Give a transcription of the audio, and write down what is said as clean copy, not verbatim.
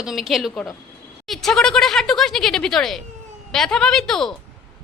তুমি খেলু করো। ইচ্ছা করে করে হাত ঢুকাস নাকি এটা ভিতরে, ব্যথা পাবি তো।